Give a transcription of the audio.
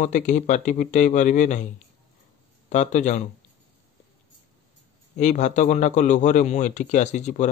ମୋତେ କେହି ପାଟି ଫିଟାଇ ପାରିବେ ନାହିଁ, ତା ତ ଜାଣୁ। ଏଇ ଭାତ ଗଣ୍ଡାକ ଲୋଭରେ ମୁଁ ଏଠିକି ଆସିଛି ପରା।